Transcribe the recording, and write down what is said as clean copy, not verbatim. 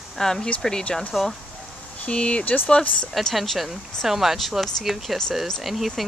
He's pretty gentle. He just loves attention so much, loves to give kisses, and he thinks